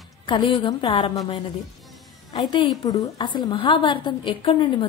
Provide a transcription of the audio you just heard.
కలియుగం ప్రారంభమైనది. అయితే ఇప్పుడు అసలు మహాభారతం ఎక్కడి నుండి